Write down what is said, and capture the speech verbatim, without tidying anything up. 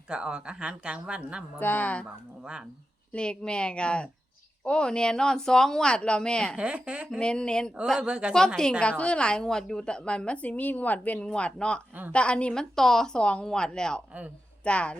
ก็ออกอาหารกลางวันนำบ่ จ้า แม่นบ่เมื่อวาน เลขแม่ก็โอ้แน่นอนสองงวดแล้วแม่ เน้นเน้น โอ้ยเพิ่นก็สิ ความจริงก็ ให้ตลอด คือหลายงวดอยู่แต่มันมันสิมีงวดเว้นงวดเนาะ อืม แต่อันนี้มันต่อสองงวดแล้ว เออ จ้า